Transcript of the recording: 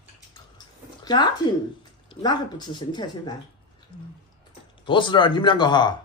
家庭哪个不吃剩菜剩饭？多吃点，你们两个哈。